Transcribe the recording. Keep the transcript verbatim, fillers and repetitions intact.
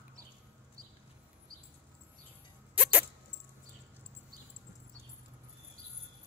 (no speech)